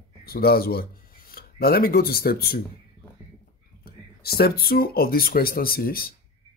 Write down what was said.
So that's why. Now let me go to step 2. Step 2 of this question says,